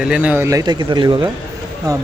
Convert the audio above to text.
ಇಲ್ಲೇನೋ ಲೈಟ್ ಹಾಕಿದಾರಲ್ಲ ಇವಾಗ.